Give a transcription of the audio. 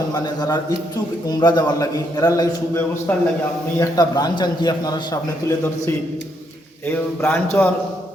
মানে যারা ইচ্ছুক উমরা যাওয়ার লাগে, এরার লাগে সুব্যবস্থার লাগে আমি একটা ব্রাঞ্চ আনছি, আপনার সামনে তুলে ধরছি। এই ব্রাঞ্চর।